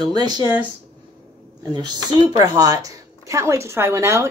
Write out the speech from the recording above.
Delicious, and they're super hot. Can't wait to try one out.